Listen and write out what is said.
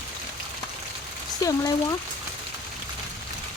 เสียงอะไรวะ